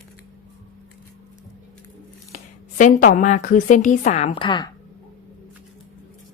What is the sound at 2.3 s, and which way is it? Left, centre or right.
A woman's voice, left.